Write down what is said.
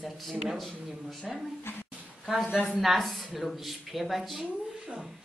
Zatrzymać się nie możemy. Każda z nas lubi śpiewać.